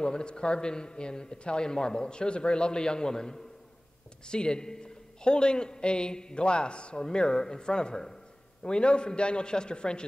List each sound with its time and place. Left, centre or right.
0.0 s a man's voice: left